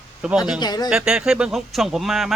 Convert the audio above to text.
ชั่วโมงหนึ่ง ตัดสินใจเลย แต่เคยเบิ่งของช่องผมมา